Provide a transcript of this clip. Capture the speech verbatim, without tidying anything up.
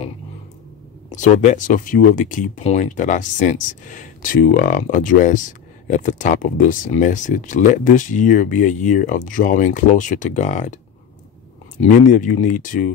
So that's a few of the key points that I sense to uh, address at the top of this message. Let this year be a year of drawing closer to God. Many of you need to